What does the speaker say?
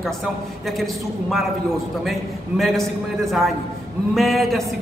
E aquele suco maravilhoso também, Mega 56 Design, Mega.